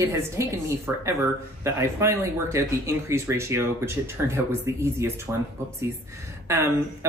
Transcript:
It has taken me forever, but I finally worked out the increase ratio, which it turned out was the easiest one, whoopsies, of